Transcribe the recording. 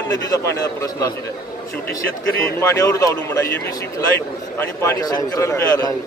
नदीचा पाण्याचा प्रश्न असू द्या, शेवटी शेतकरी पाण्यावरच अवलंबून आहे. MEC light आणि पाणी शेतकऱ्याला मिळालं.